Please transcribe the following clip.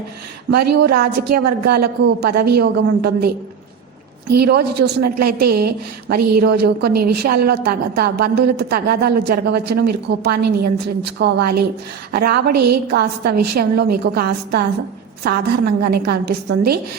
మరియు రాజకీయ వర్గాలకు పదవి యోగం ఉంటుంది. ఈరోజు చూసినట్లయితే మరి ఈరోజు కొన్ని విషయాలలో బంధువులతో తగాదాలు జరగవచ్చును. మీరు కోపాన్ని నియంత్రించుకోవాలి. రాబడి కాస్త విషయంలో మీకు కాస్త సాధారణంగానే కనిపిస్తుంది.